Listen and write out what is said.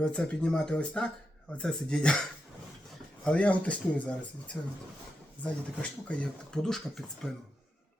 Оце піднімати ось так, оце сидіння. Але я його тестую зараз. І це ззаді така штука є, подушка під спину.